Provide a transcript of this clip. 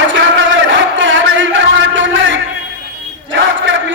আজকে আপনাদের ভাবতে হবে এই কারণের জন্যই যে আজকে।